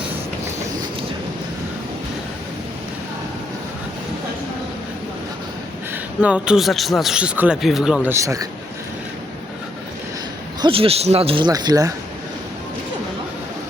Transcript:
No, tu zaczyna wszystko lepiej wyglądać, tak. Chodź, wiesz, na dwór na chwilę. Idziemy, no.